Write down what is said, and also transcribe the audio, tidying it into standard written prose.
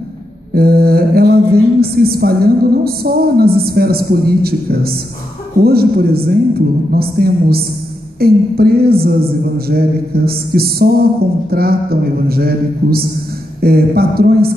Ela vem se espalhando não só nas esferas políticas. Hoje, por exemplo, nós temos empresas evangélicas que só contratam evangélicos, patrões.